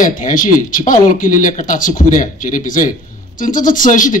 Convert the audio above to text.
The shi, chipa lo kili le küta tsü khu de, jede bize. Tsü tsü tsü shi de.